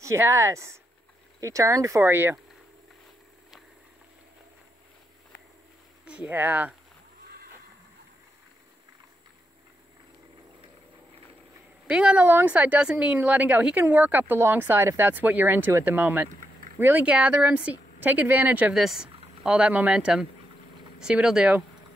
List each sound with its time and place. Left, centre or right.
0.0 s speech: right
6.0 s speech: centre
11.9 s a woman's voice: centre
18.7 s speech: centre